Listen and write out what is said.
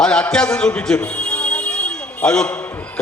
అది అత్యాశ చూపించారు. అయ్యో.